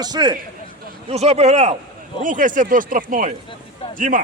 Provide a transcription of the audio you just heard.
Спеши! Ти вже обіграв. Рухайся до штрафної. Діма.